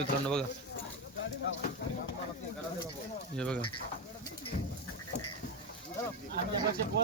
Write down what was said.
मित्रांनो, बघा, हे बघा.